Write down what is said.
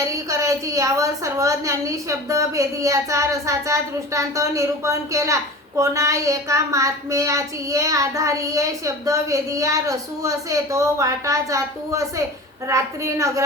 करायची. यावर सर्वज्ञांनी शब्द भेदियाचा रसाचा दृष्टांत निरूपण केला. कोणा एका महात्म्याचिये आधारिये शब्द वेदिया रसू असे, तो वाटा जातू असे. रात्री नगरा.